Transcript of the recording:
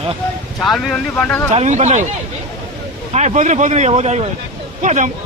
చాలా మీద ఉంది బండ. చాలా మంది బండి. పోతున్నా పోతున్నా, పోతాం పోదాం.